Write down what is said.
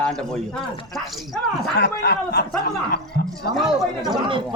ஆண்ட போய். ஏம்மா, சாப்பிட்டு போய் சப்புதான்.